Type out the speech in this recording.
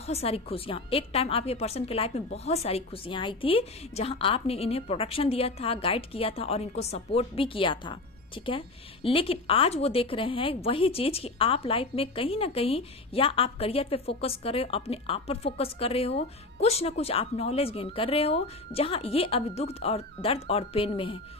बहुत सारी खुशियां, एक टाइम आपके पर्सन के लाइफ में बहुत सारी खुशियां आई थी जहां आपने इन्हें प्रोटेक्शन दिया था, गाइड किया था और इनको सपोर्ट भी किया था, ठीक है। लेकिन आज वो देख रहे हैं वही चीज कि आप लाइफ में कहीं ना कहीं या आप करियर पे फोकस कर रहे हो, अपने आप पर फोकस कर रहे हो, कुछ ना कुछ आप नॉलेज गेन कर रहे हो, जहां ये अभी दुख और दर्द और पेन में है।